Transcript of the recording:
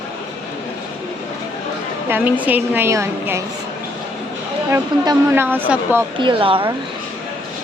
Daming sale ngayon, guys. Pero punta muna ako sa Popular.